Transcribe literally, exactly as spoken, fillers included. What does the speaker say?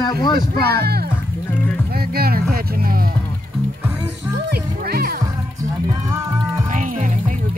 That one spot. They're Gunner catching up. Holy crap. Man, if he would